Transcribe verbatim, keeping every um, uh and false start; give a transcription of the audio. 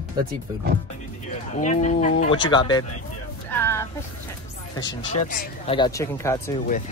Let's eat food. Ooh, what you got, babe? Uh, fish and chips. Fish and chips. I got chicken katsu with